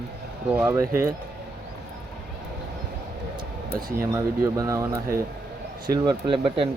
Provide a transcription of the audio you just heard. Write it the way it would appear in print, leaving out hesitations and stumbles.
Pro આવે છે, પછી એમાં વિડીયો બનાવવાના છે. Silver play button.